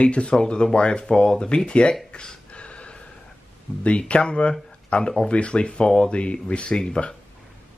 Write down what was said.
Need to solder the wires for the VTX, the camera, and obviously for the receiver.